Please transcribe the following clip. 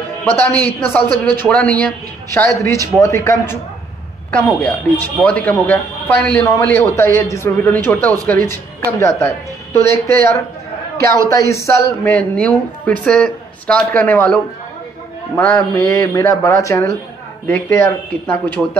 पता नहीं इतने साल से वीडियो छोड़ा नहीं है, शायद रीच बहुत ही कम हो गया, रीच बहुत ही कम हो गया। फाइनली नॉर्मली होता है, जिसमें वीडियो नहीं छोड़ता उसका रीच कम जाता है। तो देखते हैं यार क्या होता है इस साल। मैं न्यू फिर से स्टार्ट करने वाला हूँ, मेरा बड़ा चैनल, देखते हैं यार कितना कुछ होता है।